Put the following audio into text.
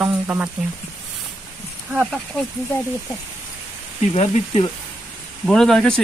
Tomatnya. Ha bak o biber yeter. Biber bitti. Bu arada arkadaşlar.